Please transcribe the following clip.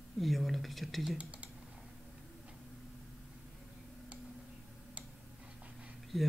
ये वाला पिक्चर, ठीक है। ये।